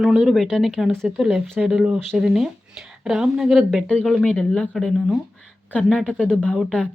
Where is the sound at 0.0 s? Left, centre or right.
Centre.